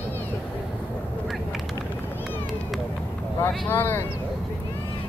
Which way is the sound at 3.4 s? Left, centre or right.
Left.